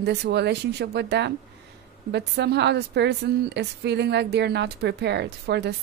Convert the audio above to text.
This relationship with them. But somehow this person is feeling like they're not prepared for this.